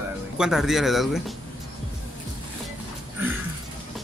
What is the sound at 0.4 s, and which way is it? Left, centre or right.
Speech, centre.